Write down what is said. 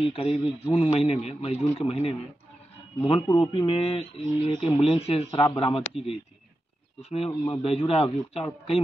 करीब जून महीने में, मई जून के महीने में मोहनपुर ओपी में एक एम्बुलेंस से शराब बरामद की गई थी। उसमें बैजूरा अभियुक्त और कई।